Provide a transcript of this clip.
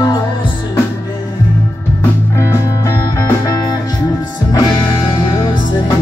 Sudan. Truth is something in the world to say.